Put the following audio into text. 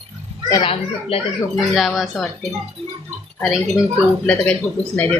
तर राम झोपला तर झोपून जावं असं वाटते, कारण की मग तो उठला तर काही झोपूच नाही देत.